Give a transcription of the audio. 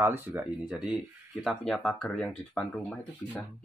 Juga ini. Jadi kita punya pagar yang di depan rumah itu bisa.